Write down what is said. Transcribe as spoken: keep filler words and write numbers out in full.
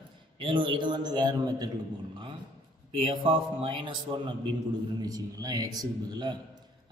இதில் இதை வந்து வேறு மெத்தடில் போடலாம். இப்போ F of minus one அப்படின்னு கொடுக்குறேன்னு வச்சிங்களேன், எக்ஸுக்கு பதிலாக.